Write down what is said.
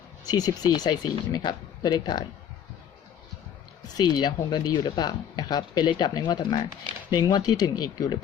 44 ใส่4ใช่ไหมครับตัวเลขท้าย 4ยังคงเดินดีอยู่หรือเปล่านะครับ เป็นเลขดับในงวดถัดมา ในงวดที่ถึงอีกอยู่หรือ